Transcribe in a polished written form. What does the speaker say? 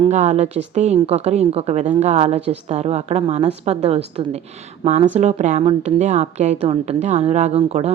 ఆలోచిస్తే ఇంకొకరు ఇంకొక విధంగా ఆలోచిస్తారు. అక్కడ మనస్పర్ధ వస్తుంది. మనసులో ప్రేమ ఉంటుంది, ఆప్యాయత ఉంటుంది, అనురాగం కూడా.